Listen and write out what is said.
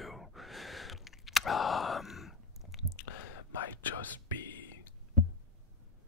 Might just be.